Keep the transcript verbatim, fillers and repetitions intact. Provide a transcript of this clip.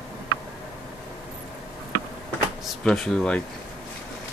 Especially like.